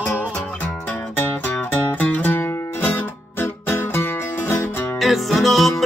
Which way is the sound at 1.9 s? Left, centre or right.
Left.